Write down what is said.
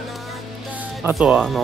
あとは